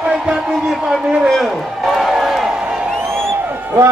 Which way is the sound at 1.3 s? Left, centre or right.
Centre.